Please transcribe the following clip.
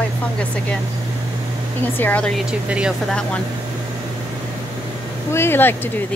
White fungus again. You can see our other YouTube video for that one. We like to do